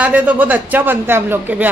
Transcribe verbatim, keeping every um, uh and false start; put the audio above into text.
बनाते तो बहुत अच्छा बनता है हम लोग के भी।